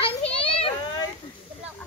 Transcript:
I'm here!